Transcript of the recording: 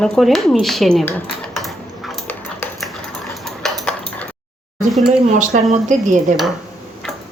ভালো করে মিশিয়ে নেব। মাছগুলো ওই মশলার মধ্যে দিয়ে দেব।